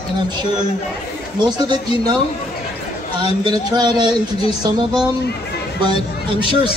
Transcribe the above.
And I'm sure most of it you know. I'm gonna try to introduce some of them, but I'm sure.